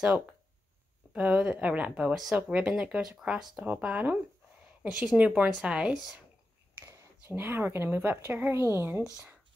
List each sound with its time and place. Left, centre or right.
0.0 s a woman's voice: centre
2.1 s a woman's voice: centre
3.6 s a woman's voice: right
6.9 s a sound: right
7.3 s speech: right